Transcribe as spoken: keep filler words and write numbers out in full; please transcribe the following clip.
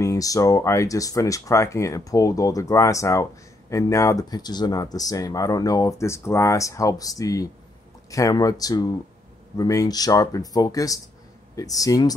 So I just finished cracking it and pulled all the glass out, and now the pictures are not the same. I don't know if this glass helps the camera to remain sharp and focused. It seems